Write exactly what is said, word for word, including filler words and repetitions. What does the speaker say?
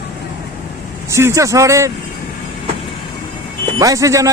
শিলচর শহরের বাইশে জানুয়ারি।